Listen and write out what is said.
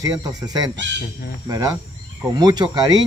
160, ¿verdad? Con mucho cariño.